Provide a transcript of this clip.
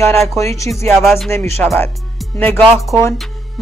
یا نکنی چیزی عوض نمی شود. نگاه کن.